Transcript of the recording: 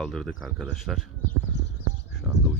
Kaldırdık arkadaşlar. Şu anda.